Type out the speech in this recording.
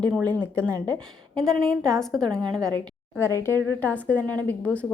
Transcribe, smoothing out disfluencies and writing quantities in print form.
ഉള്ളിൽ നിൽക്കുന്നുണ്ട്. എന്താണെങ്കിലും ടാസ്ക് തുടങ്ങുകയാണ്. വെറൈറ്റി വെറൈറ്റി ആയിട്ടൊരു ടാസ്ക് തന്നെയാണ് ബിഗ് ബോസ്.